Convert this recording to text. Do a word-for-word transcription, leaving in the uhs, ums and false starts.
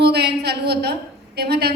गायन चालू होतं तेव्हा.